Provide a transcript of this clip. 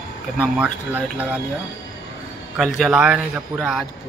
कितना मस्त लाइट लगा लिया, कल जलाया नहीं था पूरा, आज।